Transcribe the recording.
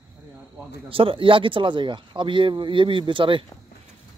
Sir ये आगे चला जाएगा। अब ये भी बेचारे।